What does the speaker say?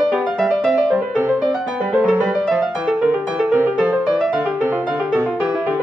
(no speech)